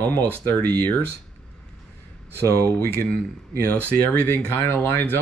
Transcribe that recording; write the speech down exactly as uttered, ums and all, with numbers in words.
Almost thirty years. So we can, you know, see everything kind of lines up.